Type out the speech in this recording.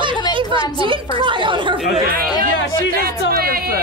Ava did cry on her first date. Yeah, she just told us that.